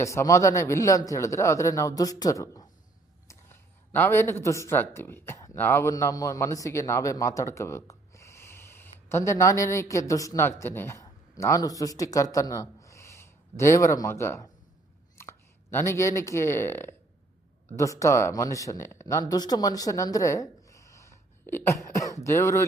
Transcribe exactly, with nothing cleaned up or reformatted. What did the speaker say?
ಸಮಾಧಾನವಿಲ್ಲ ಅಂತ ಹೇಳಿದ್ರೆ, ಆದರೆ ನಾವು ದುಷ್ಟರು. ನಾವೇನಕ್ಕೆ ದುಷ್ಟರಾಗ್ತೀವಿ? ನಾವು ನಮ್ಮ ಮನಸ್ಸಿಗೆ ನಾವೇ ಮಾತಾಡ್ಕೋಬೇಕು. ತಂದೆ, ನಾನೇನಕ್ಕೆ ದುಷ್ಟನಾಗ್ತೇನೆ? ನಾನು ಸೃಷ್ಟಿಕರ್ತನ ದೇವರ ಮಗ, ನನಗೇನಕ್ಕೆ ದುಷ್ಟ ಮನುಷ್ಯನೇ? ನಾನು ದುಷ್ಟ ಮನುಷ್ಯನಂದರೆ ದೇವರು.